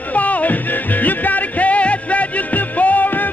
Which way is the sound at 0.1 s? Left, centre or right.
Left.